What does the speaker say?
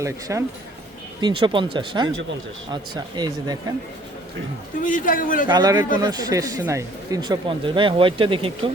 Collection 350। হ্যাঁ, 350। আচ্ছা, এই যে দেখেন, কালারের কোনো শেষ নাই। 350। ভাই, হোয়াইটটা দেখি একটু।